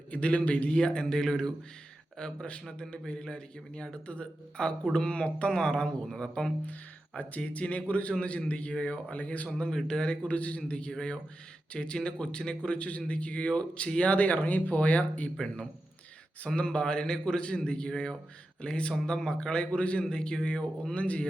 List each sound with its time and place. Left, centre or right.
0.1 s a man's voice: left; by 6.5 s centre
7.2 s speech: left
9.7 s speech: centre
10.2 s a man's voice: left
16.6 s a man's voice: left
19.7 s speech: left
20.1 s a man's voice: centre